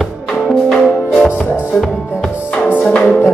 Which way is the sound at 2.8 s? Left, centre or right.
Centre.